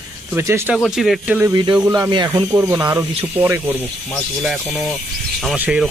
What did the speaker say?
তবে চেষ্টা করছি রেড টেলের ভিডিওগুলো আমি এখন করব না, আরও কিছু পরে করব। মাছগুলো এখনও আমার সেই রকম।